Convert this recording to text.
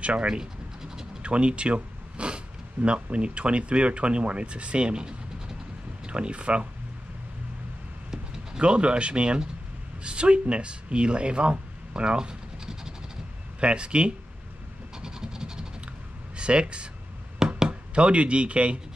Already. 22. No, we need 23 or 21. It's a Sammy. 24. Gold Rush, man. Sweetness. Ye level. One off. Pesky. 6. Told you, DK.